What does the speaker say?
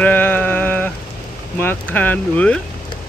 Makan.